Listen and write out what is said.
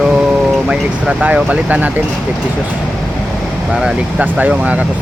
So may extra tayo, palitan natin safety shoes para ligtas tayo, mga.